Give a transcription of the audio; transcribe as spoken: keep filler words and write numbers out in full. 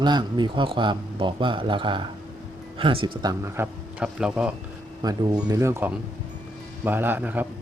ล่างมีข้อความบอกว่าราคา ห้าสิบ สตางค์นะครับครับ เราก็มาดูในเรื่องของ วาระนะครับ